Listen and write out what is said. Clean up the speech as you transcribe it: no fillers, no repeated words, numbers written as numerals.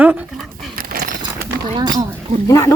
มันกำลังออก นี่นะ